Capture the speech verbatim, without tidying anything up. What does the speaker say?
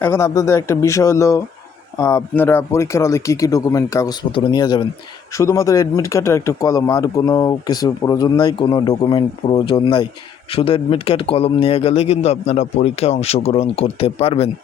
এখন আপনাদের একটা বিষয় হলো, আপনারা পরীক্ষার হলে কী কী ডকুমেন্ট, কাগজপত্র নিয়ে যাবেন। শুধুমাত্র অ্যাডমিট কার্ড আর একটা কলম, আর কোনো কিছু প্রয়োজন নাই, কোনো ডকুমেন্ট প্রয়োজন নাই। শুধু অ্যাডমিট কার্ড, কলম নিয়ে গেলে কিন্তু আপনারা পরীক্ষায় অংশগ্রহণ করতে পারবেন।